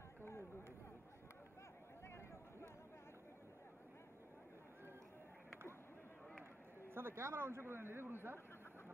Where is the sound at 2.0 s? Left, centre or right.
Left.